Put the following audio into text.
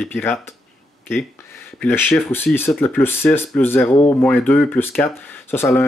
Pirates. OK? Puis le chiffre aussi, ici, le plus 6, plus 0, moins 2, plus 4, ça a